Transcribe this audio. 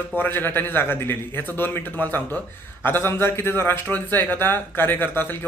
पवारांच्या गटाने जागा दिलेली. ह्याचं 2 मिनिटं तुम्हाला सांगतो. आता समजा की त्याचा राष्ट्रवादीचा एखादा कार्यकर्ता असेल किंवा